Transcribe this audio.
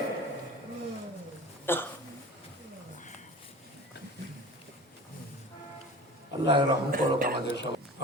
আল্লাহ রহম করুক আমাদের সব।